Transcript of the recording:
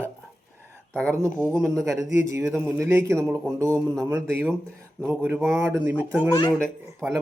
തകർന്നു പോകുമെന്ന് കരുതിയ ജീവിതം മുന്നിലേക്ക് നമ്മൾ കൊണ്ടുപോകുമ്പോൾ നമ്മൾ ദൈവം നമുക്കൊരുപാട് നിമിത്തങ്ങളിലൂടെ പല.